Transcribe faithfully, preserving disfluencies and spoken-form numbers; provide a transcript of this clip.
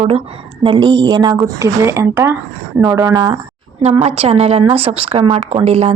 ನಲ್ಲಿ ಏನಾಗುತ್ತಿದೆ ಅಂತ ನೋಡೋಣ. ನಮ್ಮ ಚಾನೆಲನ್ನು ಸಬ್ಸ್ಕ್ರೈಬ್ ಮಾಡ್ಕೊಂಡಿಲ್ಲ.